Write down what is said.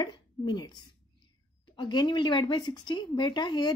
Minutes. Again you will divide by 60. Beta, here.